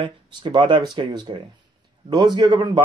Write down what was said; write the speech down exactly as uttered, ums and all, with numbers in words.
उसके बाद आप इसका यूज़ करें। डोज की अगर अपन बात।